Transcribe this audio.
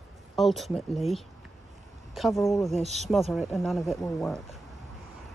Ultimately, cover all of this, smother it, and none of it will work.